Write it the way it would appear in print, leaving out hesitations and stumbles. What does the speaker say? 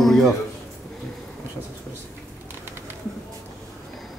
Obrigado.